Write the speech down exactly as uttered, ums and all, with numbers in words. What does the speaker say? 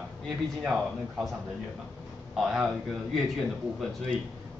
因为毕竟要有那个考场人员嘛，哦，还有一个阅卷的部分，所以。